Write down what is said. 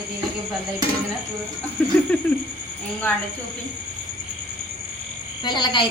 దీనికి ఇబ్బంది అయిపోయింది నాకు. ఇంకోండి చూపి పిల్లలకి.